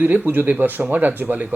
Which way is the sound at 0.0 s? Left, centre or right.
Right.